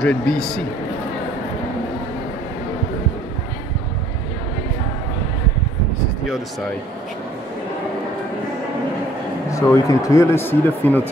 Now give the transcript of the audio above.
BC. This is the other side. So you can clearly see the